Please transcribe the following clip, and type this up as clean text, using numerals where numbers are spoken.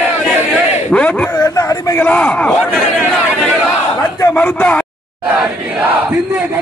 ஓட்டு என்ன அடிமைகளா? லஞ்ச மறுத்த.